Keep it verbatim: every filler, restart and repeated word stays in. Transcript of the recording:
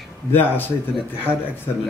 ذاع صيت الاتحاد أكثر من.